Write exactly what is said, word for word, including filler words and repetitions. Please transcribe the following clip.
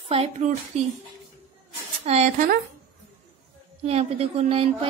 Five root three आया था ना। यहाँ पे देखो नाइन।